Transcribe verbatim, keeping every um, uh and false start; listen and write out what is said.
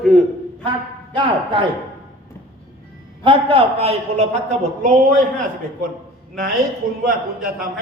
คือพรรคก้าวไกล พรรคก้าวไกลพลพรรคกบฏร้อยห้าสิบเอ็ดคน ไหนคุณว่าคุณจะทำให้